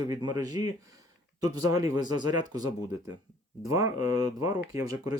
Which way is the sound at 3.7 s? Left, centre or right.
Centre.